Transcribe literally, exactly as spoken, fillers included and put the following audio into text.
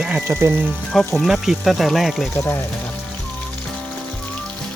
อาจจะเป็นเพราะผมนับผิดตั้งแต่แรกเลยก็ได้นะครับ